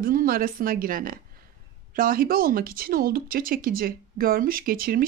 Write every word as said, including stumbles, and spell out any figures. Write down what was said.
Kadının arasına girene. Rahibe olmak için oldukça çekici, görmüş geçirmiş.